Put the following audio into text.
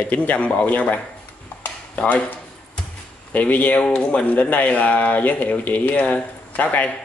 900 bộ nha các bạn. Rồi thì video của mình đến đây là giới thiệu chỉ 6 cây.